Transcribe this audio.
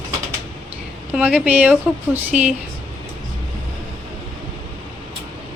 তোমাকে পেয়েও খুব খুশি।